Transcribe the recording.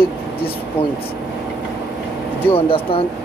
This point. Do you understand?